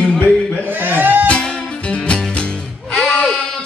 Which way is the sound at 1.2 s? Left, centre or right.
Left.